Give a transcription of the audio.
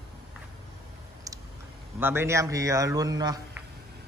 Và bên em thì luôn.